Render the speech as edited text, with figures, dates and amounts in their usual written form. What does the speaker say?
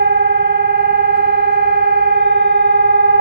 (no speech)